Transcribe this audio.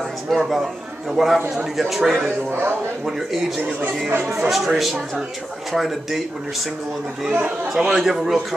It's more about what happens when you get traded or when you're aging in the game, the frustrations, or trying to date when you're single in the game. So I want to give a real